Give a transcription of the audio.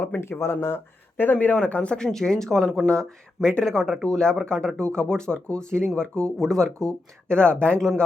డెవలప్మెంట్కి ఇవ్వాలన్నా, లేదా మీరు ఏమైనా construction చేయించుకోవాలనుకున్నా, material contract, labour contract, cupboards work, ceiling work, wood work, లేదా బ్యాంక్ లోన్.